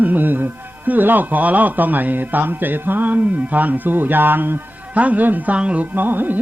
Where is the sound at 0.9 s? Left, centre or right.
Right.